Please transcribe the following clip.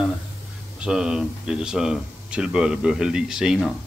Og så blev det så tilbehør, der blev hældt i senere.